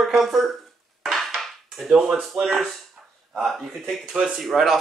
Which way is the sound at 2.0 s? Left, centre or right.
Centre.